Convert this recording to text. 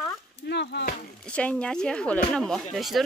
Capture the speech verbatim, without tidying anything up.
Nó hả? Sẽ nhà xe hồ lỡ nó mò để.